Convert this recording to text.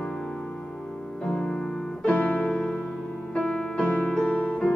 (no speech)